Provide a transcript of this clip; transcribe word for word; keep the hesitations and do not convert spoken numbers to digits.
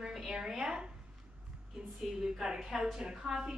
Room area. You can see we've got a couch and a coffee.